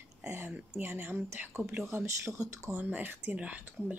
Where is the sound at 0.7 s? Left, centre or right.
Right.